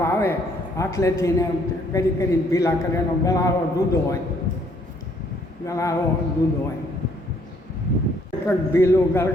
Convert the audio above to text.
આવે હાથલેથી ને કરી કરીને ભીલા કરે, એનો ગળાળો જુદો હોય, ગળાળો જુદો હોય. એક ભીલું ગળ.